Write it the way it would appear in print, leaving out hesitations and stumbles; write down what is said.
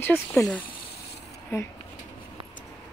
Fidget Spinner.